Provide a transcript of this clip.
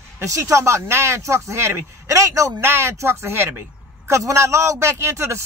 And she talking about 9 trucks ahead of me. It ain't no 9 trucks ahead of me. Because when I log back into the